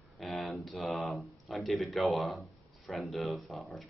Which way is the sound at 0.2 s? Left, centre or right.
Centre.